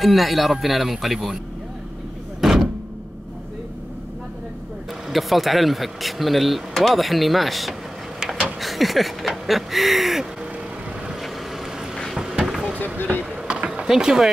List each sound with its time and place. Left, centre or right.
0.0 s speech: centre
2.4 s vehicle: centre
5.1 s speech: centre
11.9 s boat: centre
12.2 s boat: centre
12.7 s a sound: left
13.2 s a sound: right
13.8 s speech: centre